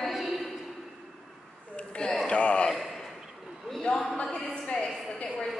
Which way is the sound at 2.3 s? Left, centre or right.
Left.